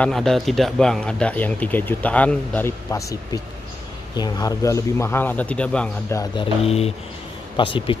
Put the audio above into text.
Ada tidak bang? Ada yang 3 jutaan dari Pacific. Yang harga lebih mahal ada tidak bang? Ada dari Pacific.